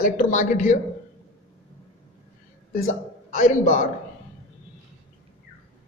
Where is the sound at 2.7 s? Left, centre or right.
Left.